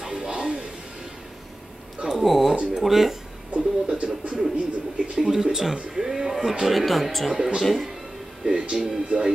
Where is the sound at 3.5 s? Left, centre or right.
Right.